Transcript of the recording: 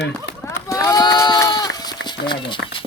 Brawo! Brawo.